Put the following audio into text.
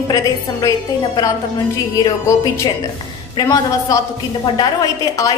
ప్రదేశంలో ఎత్తైన ప్రాంతం నుంచి హీరో గోపీచంద్ ప్రమాదవశాత్తు కింద పడ్డారు. అయితే.